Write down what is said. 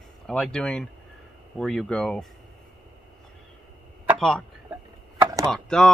I like doing where you go pock, pock,